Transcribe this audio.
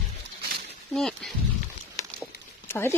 นี่ ถอยดิ